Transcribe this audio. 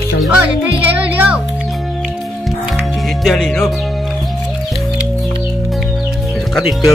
Ơ, thì đây luôn đi. Chỉ tiag li no. Qab tiag tiag.